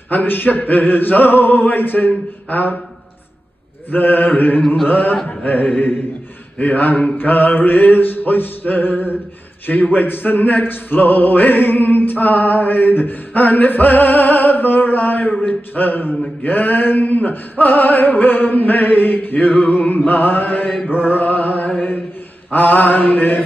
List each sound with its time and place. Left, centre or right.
0.1 s speech: left
3.9 s speech: left